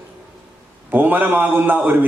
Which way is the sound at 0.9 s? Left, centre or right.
Right.